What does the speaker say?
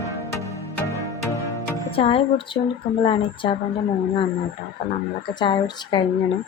ചായ കുടിച്ചുകൊണ്ടിരിക്കുമ്പോഴാണ് ഇച്ചാപ്പന്റെ മോന് വന്നത് കേട്ടോ. അപ്പോൾ നമ്മളൊക്കെ ചായ കുടിച്ച് കഴിഞ്ഞാണ്.